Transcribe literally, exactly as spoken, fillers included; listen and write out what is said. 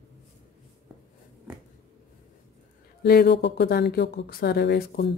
లేదు ఒక్కొక్క దానికి ఒక్కొక్కసారి వేసుకుంటాం.